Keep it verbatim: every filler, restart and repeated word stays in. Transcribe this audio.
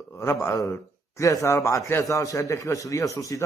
ربعة ثلاثة أربعة ثلاثة. شاهدنا كيفاش ريال سوسيداد.